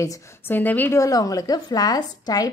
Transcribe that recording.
So இந்த வீடியோவில் உங்களுக்கு ஃப்ளாஷ் டைப்.